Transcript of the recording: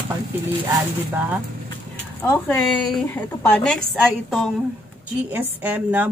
Pagpilian, di ba? Okay, ito pa. Next ay itong GSM na.